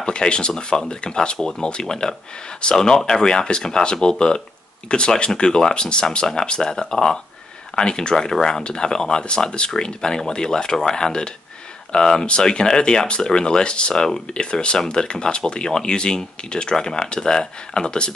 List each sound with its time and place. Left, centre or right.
0.0 s speech: left